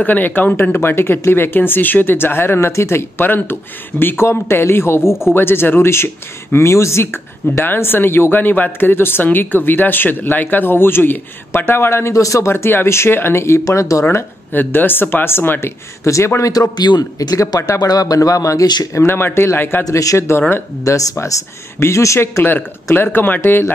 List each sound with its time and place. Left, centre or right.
0.0 s speech: left
5.0 s speech: centre
5.3 s speech: left
13.7 s speech: left
14.5 s speech: left
16.0 s speech: left
17.7 s speech: left
18.9 s speech: left
19.8 s speech: left
20.9 s speech: left
23.1 s speech: left